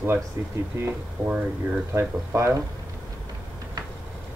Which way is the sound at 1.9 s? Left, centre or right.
Right.